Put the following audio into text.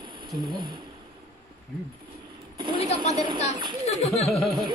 Sa loob. Ayun. Huli ka, pader ka.